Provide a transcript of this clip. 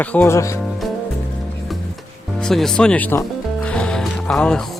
Перехожих. Сьогодні сонячно, але